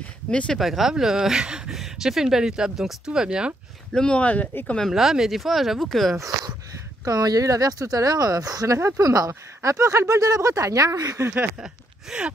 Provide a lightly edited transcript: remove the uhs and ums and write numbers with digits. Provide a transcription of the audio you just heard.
Mais c'est pas grave, j'ai fait une belle étape, donc tout va bien. Le moral est quand même là, mais des fois, j'avoue que quand il y a eu l'averse tout à l'heure, j'en avais un peu marre. Un peu ras-le-bol de la Bretagne, hein.